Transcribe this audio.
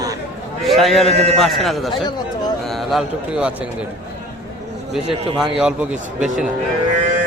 শাহিওয়ালের কিন্তু পার্সেন্ট আছে দর্শক। হ্যাঁ, লাল টুকটুকে বাচ্চা কিন্তু এটি। বেশি একটু ভাঙে, অল্প কিছু, বেশি না।